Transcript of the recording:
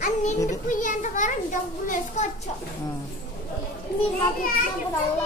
అది నిండిపోయేంత వరకు డబ్బులు వేసుకోవచ్చు. మీరు మాకు ఇచ్చినప్పుడల్లా.